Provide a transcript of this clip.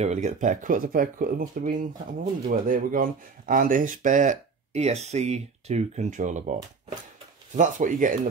Don't really get the pair of cutters. The pair of cutters must have been, I wonder where they were gone. And a spare ESC2 controller board. So that's what you get in the